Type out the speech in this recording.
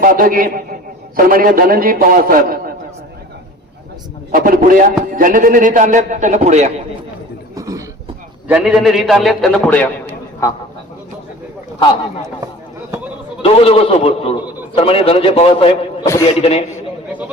पाहतोय की सन्माननीय धनंजय पवार साहेब, आपण पुढे या. ज्यांनी त्यांनी रीत आणल्यात त्यांना पुढे या. ज्यांनी ज्यांनी रीत आणल्यात त्यांना पुढे या. हा हा, दोघं दोघं सोबत. सन्माननीय धनंजय पवार साहेब, आपण या ठिकाणी.